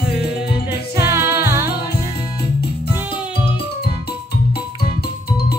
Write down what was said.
Through the town. Yay!